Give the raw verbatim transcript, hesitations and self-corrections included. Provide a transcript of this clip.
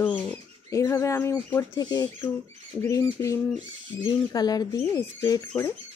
তো এইভাবে আমি উপর থেকে একটু green cream green colour দিয়ে স্প্রেড করে।